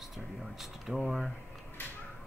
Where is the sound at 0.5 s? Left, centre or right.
Centre.